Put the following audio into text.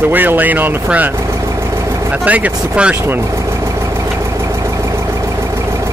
The wheel lean on the front. I think it's the first one.